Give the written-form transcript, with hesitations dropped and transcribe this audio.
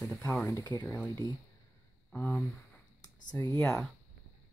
The power indicator LED. So yeah.